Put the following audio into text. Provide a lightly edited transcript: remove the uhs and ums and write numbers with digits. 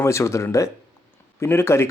വെച്ച് കൊടുത്തിട്ടുണ്ട്. പിന്നെ ഒരു കരി.